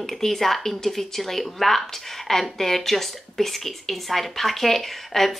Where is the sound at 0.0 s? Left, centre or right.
Centre.